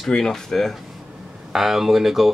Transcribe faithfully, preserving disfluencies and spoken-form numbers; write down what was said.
Screen off there, and we're gonna go.